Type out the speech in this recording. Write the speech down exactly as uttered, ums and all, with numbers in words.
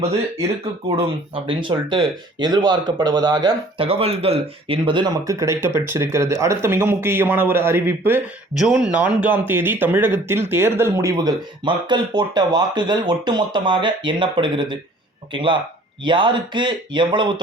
என்பது இருக்கக்கூடும் அப்படின்னு சொல்லிட்டு எதிர்பார்க்கப்படுவதாக தகவல்கள் என்பது நமக்கு கிடைக்க பெற்றிருக்கிறது. அடுத்த மிக முக்கியமான ஒரு அறிவிப்பு, ஜூன் நான்காம் தேதி தமிழகத்தில் தேர்தல் முடிவுகள், மக்கள் போட்ட வாக்குகள் ஒட்டுமொத்தமாக எண்ணப்படுகிறது. ஓகேங்களா? யாருக்கு எவ்வளவு?